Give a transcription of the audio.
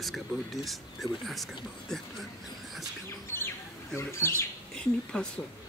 Ask about this, they will ask about that one, they will ask about, they will ask any person.